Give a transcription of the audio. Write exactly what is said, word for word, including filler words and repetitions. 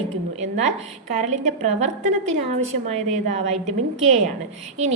എന്നാൽ കരളിൻ്റെ പ്രവർത്തനത്തിന് ആവശ്യമായത് ഏതാ? വൈറ്റമിൻ കെ ആണ്. ഇനി.